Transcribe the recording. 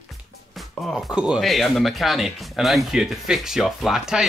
Oh, cool. Hey, I'm the mechanic, and I'm here to fix your flat tire.